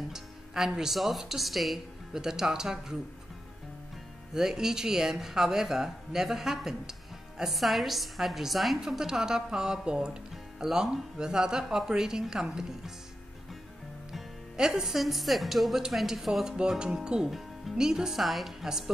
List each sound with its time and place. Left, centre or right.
0.1 s speech: centre
4.3 s speech: centre
14.1 s speech: centre
16.5 s speech: centre